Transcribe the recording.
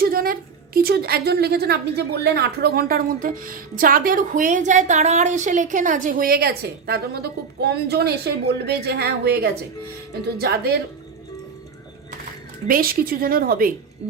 জনের কিছু একজন লিখেছেন, আপনি যে বললেন 18 ঘন্টার মধ্যে, যাদের হয়ে যায় তারা আর এসে লেখে না যে হয়ে গেছে, তাদের মধ্যে খুব কমজন এসে বলবে যে হ্যাঁ হয়ে গেছে, কিন্তু যাদের বেশ কিছু জনের হবে।